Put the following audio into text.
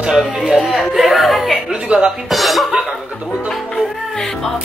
Lu juga gak pinter nyari dia kagak ketemu-temu.